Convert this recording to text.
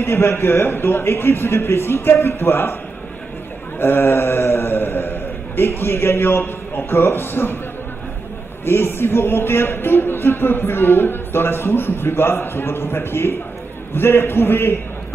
Des vainqueurs, dont Eclipse de Plessis, 4 victoires, et qui est gagnante en Corse. Et si vous remontez un tout petit peu plus haut dans la souche ou plus bas sur votre papier, vous allez retrouver.